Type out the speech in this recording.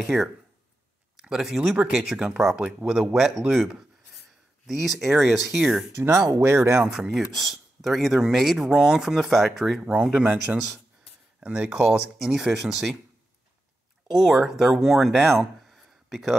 Here. But if you lubricate your gun properly with a wet lube, these areas here do not wear down from use. They're either made wrong from the factory, wrong dimensions, and they cause inefficiency, or they're worn down because